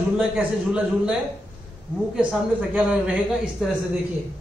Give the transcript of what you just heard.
झूलना है, कैसे झूला झूलना है, मुंह के सामने तकिया रहेगा इस तरह से। देखिए।